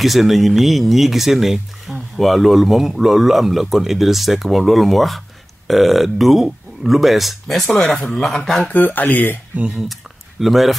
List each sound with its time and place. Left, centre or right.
0.0 s speech: centre
8.6 s speech: left
9.7 s speech: centre